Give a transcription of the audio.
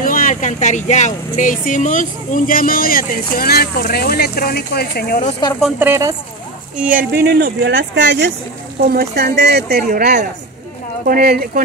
Alcantarillado. Le hicimos un llamado de atención al correo electrónico del señor Oscar Contreras y él vino y nos vio las calles como están de deterioradas. Con